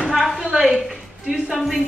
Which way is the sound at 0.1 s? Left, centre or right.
Centre.